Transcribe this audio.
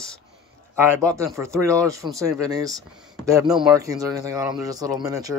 I bought them for $3 from St. Vinny's. They have no markings or anything on them. They're just little miniature.